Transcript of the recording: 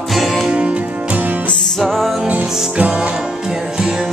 The sun is gone, can't hear.